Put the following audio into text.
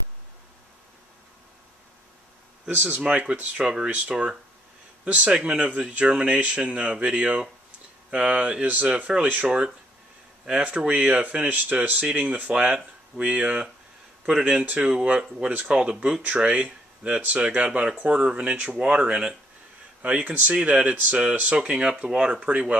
This is Mike with the Strawberry Store. This segment of the germination video is fairly short. After we finished seeding the flat, we put it into what is called a boot tray that's got about a quarter of an inch of water in it. You can see that it's soaking up the water pretty well.